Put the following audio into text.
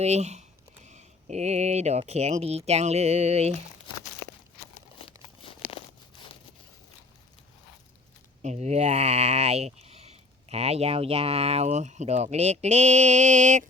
ย เอ้ย ดอกแข็งดีจังเลย เอ้ย ขายาวๆ ดอกเล็กๆ